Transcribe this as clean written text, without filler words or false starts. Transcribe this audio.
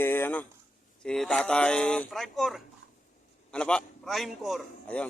Ano, si Tatay, Prime Core. Ano pa? Prime Core. Ayun.